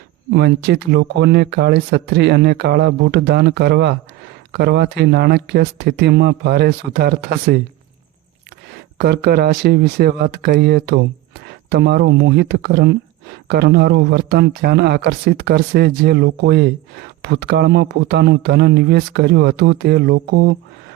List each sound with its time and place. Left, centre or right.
0.3 s speech: right
8.7 s speech: right